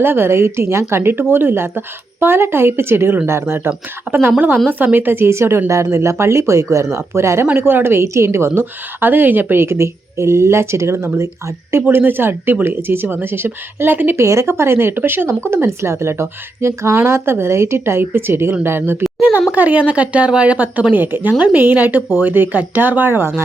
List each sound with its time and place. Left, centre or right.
0.0 s a woman's voice: right
4.1 s a woman's voice: right
14.2 s a woman's voice: right
19.5 s speech: right